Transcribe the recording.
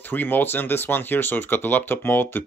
Three modes in this one here. So we've got the laptop mode, the